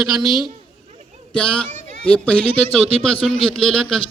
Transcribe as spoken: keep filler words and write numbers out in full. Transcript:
शिक्षकांनी त्या हे पहिली ते चौथीपासून घेतलेल्या कष्ट.